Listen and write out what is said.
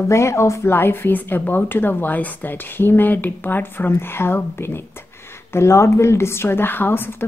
Way of life is above to the wise, that he may depart from hell beneath. The Lord will destroy the house of the